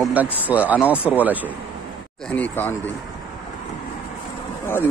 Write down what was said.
مو بنقص عناصر ولا شيء. هنيك عندي هذه.